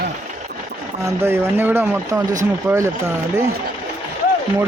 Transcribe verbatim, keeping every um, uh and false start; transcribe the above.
అంత ఇవన్నీ కూడా మొత్తం వచ్చేసి ముప్పై వేలు చెప్తానండి. మూడు.